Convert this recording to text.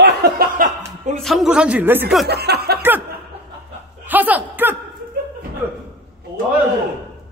오늘 3구산지 레슨 끝! 끝! 하산 끝! 끝! 나와야지.